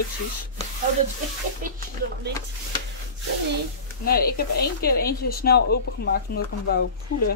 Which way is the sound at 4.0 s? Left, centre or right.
Left.